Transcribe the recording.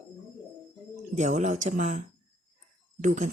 เดี๋ยวเราจะมา ดูกัน